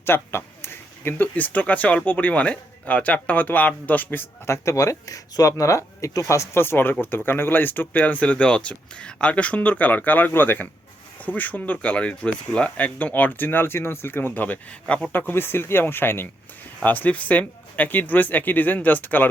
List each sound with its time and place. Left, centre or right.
0.0 s speech: left
4.4 s speech: left
6.6 s speech: left; by 15.1 s centre
15.1 s speech: left